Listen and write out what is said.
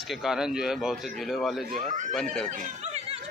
इसके कारण जो है बहुत से झूले वाले जो है बंद कर दिए।